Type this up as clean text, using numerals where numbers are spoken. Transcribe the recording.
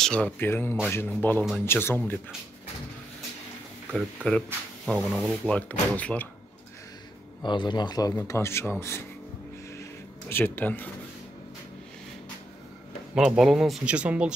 Chiqarib bering, mashinaning baloni necha so'm deb. Kirib kirib obuna bo'lib, laykni bosasizlar. Hozir narxlar bilan tanishib chiqamiz. Bir chetdan. Mana baloningiz necha so'm bo'ldi?